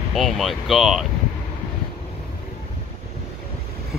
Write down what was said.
Oh my God.